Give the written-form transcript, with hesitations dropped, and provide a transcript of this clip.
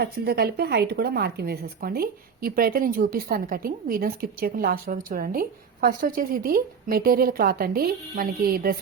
ఖర్చులతో కలిపి హైట్ కూడా మార్కింగ్ వేసేసుకోండి. ఇప్పుడైతే నేను చూపిస్తాను cutting. Video skip చేయకుండా లాస్ట్ వరకు చూడండి. ఫస్ట్ వచ్చేసి ఇది మెటీరియల్ క్లాత్ అండి. మనకి డ్రెస్.